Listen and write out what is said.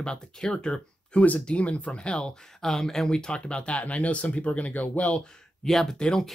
About the character who is a demon from hell. And we talked about that. And I know some people are going to go, well, yeah, but they don't